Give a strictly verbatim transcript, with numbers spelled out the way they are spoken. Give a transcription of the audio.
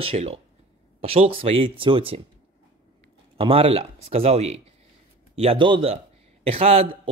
שלו. Пошел к своей тете. אמר לה, сказал ей, יא דודה, אחד.